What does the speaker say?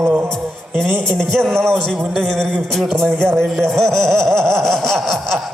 ഇനി എനിക്ക് എന്നാണ് ഷിബുവിന്റെ കയ്യിൽ നിന്ന് ഗിഫ്റ്റ് കിട്ടണം എനിക്കറിയില്ല.